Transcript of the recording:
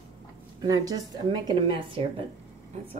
And I'm making a mess here, but that's